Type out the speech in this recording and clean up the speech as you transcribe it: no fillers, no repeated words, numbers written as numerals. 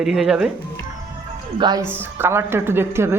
তৈরি হয়ে যাবে। গাইস, কালারটা একটু দেখতে হবে।